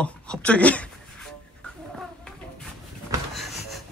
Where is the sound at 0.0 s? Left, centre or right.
Centre.